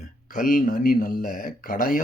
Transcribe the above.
கல் நனி நல்ல கடைய.